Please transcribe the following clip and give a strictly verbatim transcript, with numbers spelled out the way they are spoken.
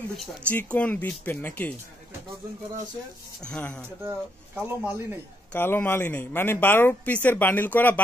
চিকন bit pen নাকি? এটা ডজন করা আছে। হ্যাঁ হ্যাঁ, এটা কালো মালই নেই, কালো মালই নেই, মানে বারো পিসের বান্ডিল করা।